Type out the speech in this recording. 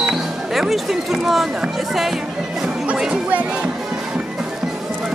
Ben oui, je filme tout le monde. J'essaye. Du moins. Où elle est?